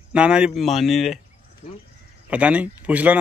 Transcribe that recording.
नाना जी मान नहीं रहे। पता नहीं, पूछ लो ना।